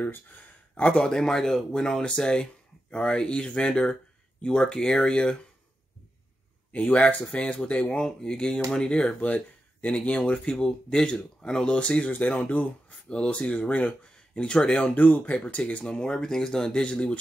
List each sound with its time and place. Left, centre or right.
0.1 s a sound: left
0.8 s speech: left
6.7 s speech: left
7.2 s speech: left
15.0 s speech: left
15.8 s speech: left
16.8 s speech: left